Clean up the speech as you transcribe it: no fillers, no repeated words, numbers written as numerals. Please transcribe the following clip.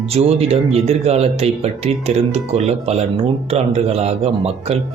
ஜோதிடம் எதிர்காலத்தை பற்றி தெரிந்து கொள்ள பல நூற்றாண்டுகளாக மக்கள்.